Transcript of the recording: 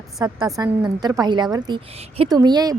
7 तासांनंतर पाहिल्यावरती हे तुम्ही.